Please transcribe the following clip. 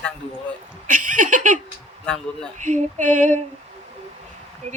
นั่งดูเลย นั่งลุ้นอ่ะ เออ